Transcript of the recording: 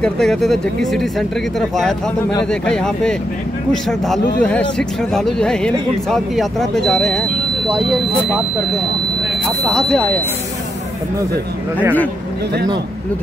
करते करते तो जग्गी सिटी सेंटर की तरफ आया था, तो मैंने देखा यहाँ पे कुछ श्रद्धालु जो है, सिख श्रद्धालु जो है हेमकुंड साहब की यात्रा पे जा रहे हैं। तो आइए इनसे बात करते हैं। आप कहाँ से आए हैं? खन्ना से। हाँ जी? खन्ना।